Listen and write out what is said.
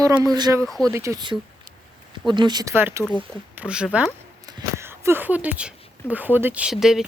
Скоро ми вже, виходить, оцю 1/4 року проживемо. Виходить ще 9.